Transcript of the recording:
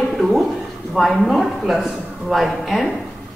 To y naught plus yn.